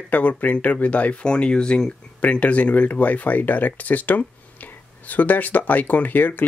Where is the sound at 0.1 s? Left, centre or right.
Left.